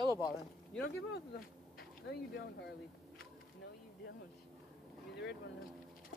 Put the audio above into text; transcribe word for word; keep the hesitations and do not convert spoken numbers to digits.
Yellow ball then. You don't get both of them. No, you don't, Harley. No, you don't. Give me the red one then.